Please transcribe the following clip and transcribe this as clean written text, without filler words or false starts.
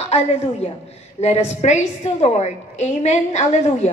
Alleluia. Let us praise the Lord. Amen. Alleluia.